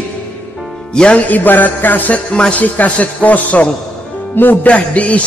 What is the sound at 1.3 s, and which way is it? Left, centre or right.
Speech, left.